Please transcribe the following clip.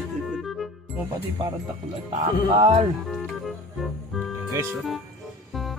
Mo pati parang takal. Takal. Guys, oh.